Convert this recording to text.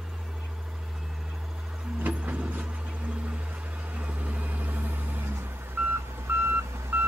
(no speech)